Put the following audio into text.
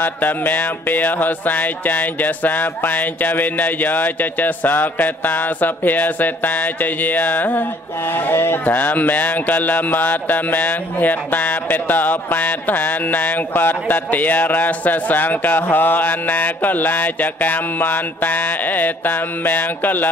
Uttamaṃ. Bāhusaccañca sippañca vinayo ca susikkhito subhāsitā ca yā etammaṅgalamuttamaṃ. Mātāpituupaṭṭhānaṃ puttadārassa saṅgaho anākulā ca kammantā etammaṅgalamuttamaṃ.